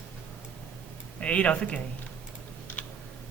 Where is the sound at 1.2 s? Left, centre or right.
Left.